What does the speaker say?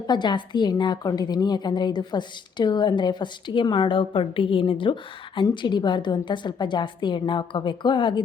ಸ್ವಲ್ಪ ಜಾಸ್ತಿ ಎಣ್ಣೆ ಹಾಕ್ಕೊಂಡಿದ್ದೀನಿ, ಯಾಕಂದರೆ ಇದು ಫಸ್ಟು ಅಂದರೆ ಫಸ್ಟಿಗೆ ಮಾಡೋ ಪಡ್ಡಿಗೆ ಏನಿದ್ರು ಹಂಚಿಡಿಬಾರ್ದು ಅಂತ ಸ್ವಲ್ಪ ಜಾಸ್ತಿ ಎಣ್ಣೆ ಹಾಕ್ಕೋಬೇಕು. ಹಾಗೆ.